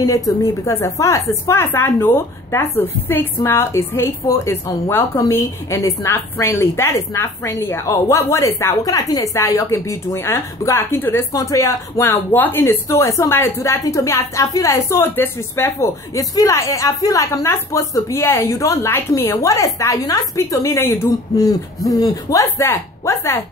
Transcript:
It to me, because as far as I know, that's a fake smile. It's hateful, it's unwelcoming, and it's not friendly. That is not friendly at all. What is that? What kind of thing is that y'all can be doing? Huh? Because I came to this country, when I walk in the store and somebody do that thing to me, I feel like it's so disrespectful. I feel like I'm not supposed to be here and you don't like me. And what is that? You not speak to me, then you do What's that? What's that?